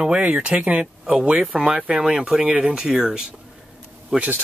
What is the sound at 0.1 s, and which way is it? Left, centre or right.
Speech, centre.